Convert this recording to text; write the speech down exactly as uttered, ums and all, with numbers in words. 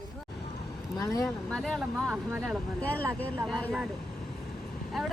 മലയാളം. മലയാളമാ, മലയാളം. കേരള, കേരള, വയനാട്. എവിടെ?